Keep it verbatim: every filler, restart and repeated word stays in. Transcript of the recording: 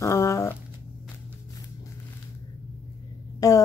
R L.